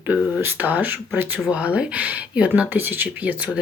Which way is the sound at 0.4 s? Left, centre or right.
Right.